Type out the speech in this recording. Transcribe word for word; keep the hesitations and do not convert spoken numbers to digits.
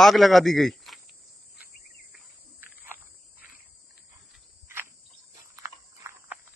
आग लगा दी गई।